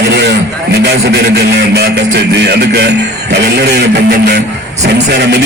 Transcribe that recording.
ಅದ್ರ ನಿಭಾಯಿಸೋದೇನೈತೆ ಬಹಳ ಕಷ್ಟ ಐತಿ. ಅದಕ್ಕೆ ತಾವೆಲ್ಲರೂ ಏನಪ್ಪ ಅಂತಂದ್ರೆ ಸಂಸಾರ.